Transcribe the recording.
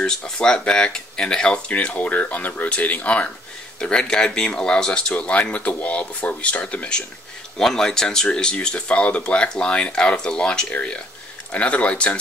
A flat back, and a health unit holder on the rotating arm. The red guide beam allows us to align with the wall before we start the mission. One light sensor is used to follow the black line out of the launch area. Another light sensor